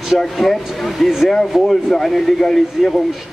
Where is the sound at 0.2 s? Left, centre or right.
Centre.